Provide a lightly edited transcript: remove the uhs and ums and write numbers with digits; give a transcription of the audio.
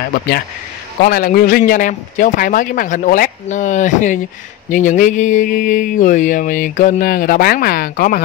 Bụp nha. Con này là nguyên zin nha anh em, chứ không phải mấy cái màn hình OLED như những cái người kênh người ta bán mà có màn.